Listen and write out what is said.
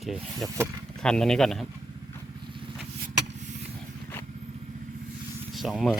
เค เดี๋ยวขุดคันตรงนี้ก่อนนะครับ20,000